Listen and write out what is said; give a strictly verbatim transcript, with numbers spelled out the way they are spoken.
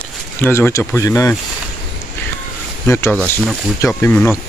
Nhớ rồi chụp phơi này nhớ cho ra xin nó cũng cho bên mình nó.